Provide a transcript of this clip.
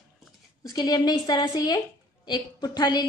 उसके लिए हमने इस तरह से ये एक पुट्ठा ले।